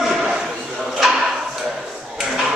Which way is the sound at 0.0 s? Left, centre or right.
Centre.